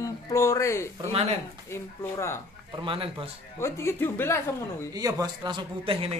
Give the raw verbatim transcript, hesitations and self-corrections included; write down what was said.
Implore. Permanen. Implora. Permanen, Bos. Oh, iki diombe langsung ngono kuwi. Iya, Bos, langsung putih ngene.